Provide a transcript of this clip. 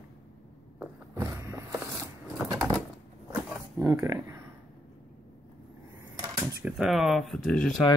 Okay. Let's get that off the digitizer.